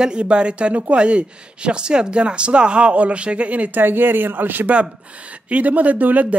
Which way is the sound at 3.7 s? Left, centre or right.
Right.